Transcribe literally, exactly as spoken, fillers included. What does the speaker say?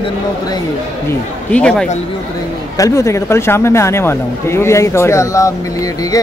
दिन में उतरेंगे। जी ठीक है भाई, कल भी उतरेंगे, कल भी उतरेंगे तो कल शाम में मैं आने वाला हूँ, तो जो भी आएगी कवर करें। आप मिलिए, ठीक है।